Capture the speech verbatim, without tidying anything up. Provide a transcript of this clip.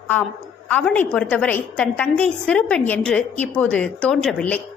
ஆம், அவனை பொறுத்தவரை தன் தங்கை சிறு பெண் என்று இப்போது தோன்றவில்லை.